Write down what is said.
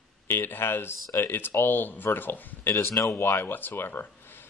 It's all vertical. It has no Y whatsoever.